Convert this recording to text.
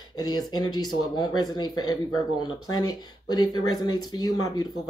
It is energy, so it won't resonate for every Virgo on the planet. But if it resonates for you, my beautiful